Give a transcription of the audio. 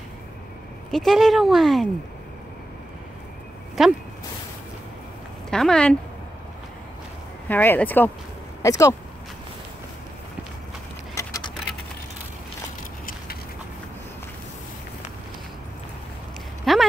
Get the little one. Come. Come on. All right, let's go. Let's go. Come on.